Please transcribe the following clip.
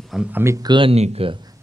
A mecânica.